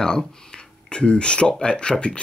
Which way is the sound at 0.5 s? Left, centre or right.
Left.